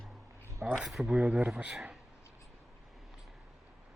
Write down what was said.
A spróbuję oderwać.